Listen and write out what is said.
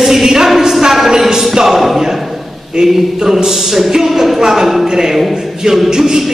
Decidirà més tard la història entre el senyor que clava en creu i el just.